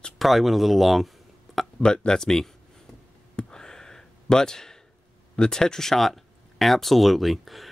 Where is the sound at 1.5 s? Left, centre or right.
Centre.